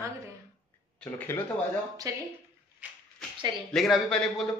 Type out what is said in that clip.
चलो खेलो तो आ जाओ। चलिए चलिए, लेकिन अभी पहले बोल दो।